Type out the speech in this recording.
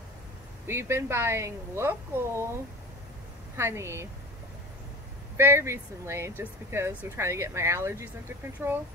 We've been buying local honey very recently just because we're trying to get my allergies under control.